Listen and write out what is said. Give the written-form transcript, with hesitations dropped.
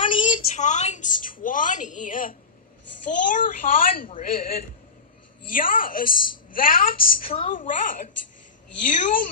20 times 20, 400. Yes, that's correct. You